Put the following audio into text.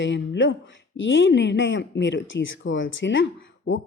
విషయంలో ఏ నిర్ణయం మీరు తీసుకోవాల్సిన.